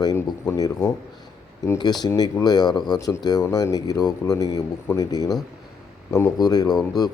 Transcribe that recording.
Train book பண்ணியிருக்கோம். In case இன்றைக்குள்ளே யாருக்காச்சும் தேவைன்னா இன்றைக்கி இரவுக்குள்ளே நீங்கள் புக் பண்ணிட்டீங்கன்னா நம்ம குதிரைகளை வந்து.